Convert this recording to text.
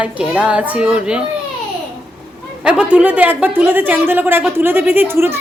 কেরা আছে ওর রে। একবার তুলে দে, একবার তুলে দে, চ্যাংদোলা করে একবার তুলে দে প্রীতি, ছুঁড়ে।